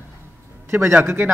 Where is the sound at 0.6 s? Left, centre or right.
Right.